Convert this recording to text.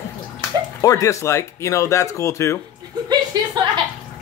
Or dislike, you know, that's cool too. She's like...